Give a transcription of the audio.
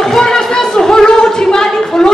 Sekolo se seholo ho thiba.